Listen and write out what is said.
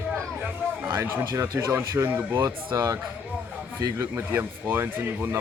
Nein, ich wünsche Ihnen natürlich auch einen schönen Geburtstag. Viel Glück mit Ihrem Freund, sind ein wunderbares.